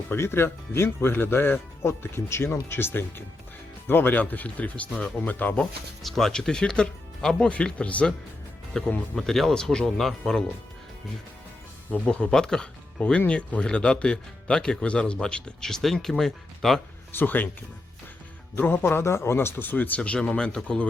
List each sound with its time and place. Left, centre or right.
0.1 s speech: left
6.0 s speech: centre
11.9 s speech: centre
17.1 s speech: left
18.5 s speech: left
20.0 s speech: centre